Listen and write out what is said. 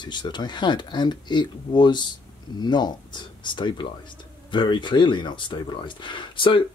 That I had, and it was not stabilized. Very clearly not stabilized. So